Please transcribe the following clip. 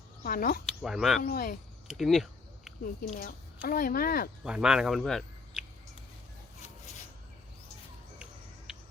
หวานเนาะ หวานมาก อร่อย กินนี่ หนูกินแล้ว อร่อยมาก หวานมากนะครับเพื่อนๆ